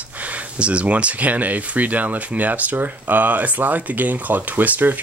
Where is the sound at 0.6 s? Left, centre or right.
Right.